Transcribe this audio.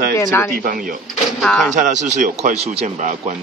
在这个地方有，我看一下它是不是有快速键把它关。